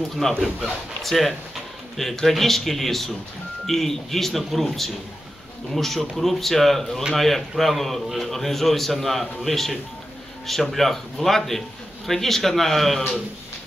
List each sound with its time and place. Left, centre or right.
0.2 s a man's voice: centre